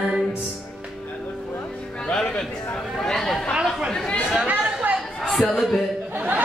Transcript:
Relevant. Celibate.